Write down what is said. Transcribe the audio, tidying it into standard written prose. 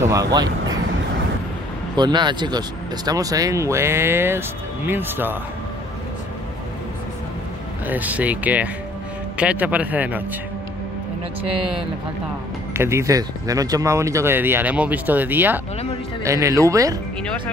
Más guay. Pues nada, chicos, estamos en Westminster. Así que, ¿qué te parece de noche? De noche le falta. ¿Qué dices? De noche es más bonito que de día. ¿Le hemos visto de día? No lo hemos visto bien. En el Uber. Y no vas a